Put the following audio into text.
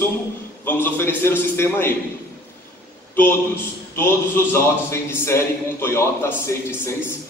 Vamos oferecer o sistema híbrido. Todos os Altis vêm de série com Toyota Safety Sense.